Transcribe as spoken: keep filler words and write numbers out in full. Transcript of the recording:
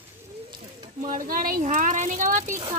मड़गड़ यहाँ रहने का बात।